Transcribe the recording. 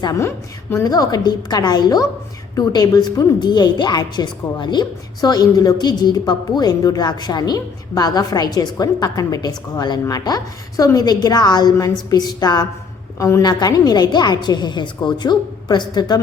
ముందుగా ఒక డీప్ కడాయిలో 2 టేబుల్ స్పూన్ గీ అయితే యాడ్ చేసుకోవాలి. సో ఇందులోకి జీడిపప్పు, ఎండు ద్రాక్షని బాగా ఫ్రై చేసుకొని పక్కన పెట్టేసుకోవాలన్నమాట. సో మీ దగ్గర ఆల్మండ్స్, పిస్తా ఉన్నా కానీ మీరైతే యాడ్ చేసేసుకోవచ్చు. ప్రస్తుతం.